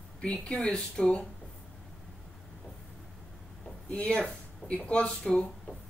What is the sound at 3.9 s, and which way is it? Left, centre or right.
Speech, left.